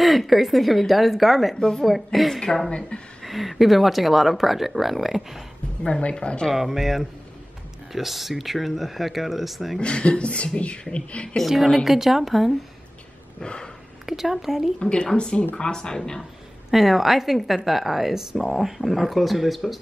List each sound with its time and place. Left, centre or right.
0.0 s speech: centre
1.6 s speech: centre
2.1 s speech: centre
2.9 s speech: left
3.3 s speech: centre
5.9 s speech: left
6.5 s speech: centre
9.8 s speech: left
11.4 s speech: centre
13.4 s speech: left
14.0 s speech: centre
14.8 s speech: left
16.7 s speech: centre